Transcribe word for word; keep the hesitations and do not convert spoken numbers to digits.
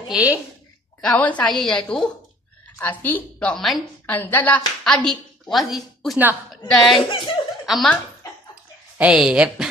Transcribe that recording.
Okey, kawan saya iaitu Asi, Lokman, Hanzalah, Adik, Waziz, Usna dan Amar. Hey, yep.